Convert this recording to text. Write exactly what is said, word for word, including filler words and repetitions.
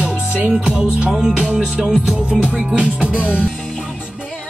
Same clothes, homegrown, a stone's throw from a creek we used to roam. Catch them.